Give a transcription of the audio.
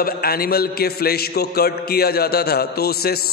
जब एनिमल के फ्लेश को कट किया जाता था तो उससे।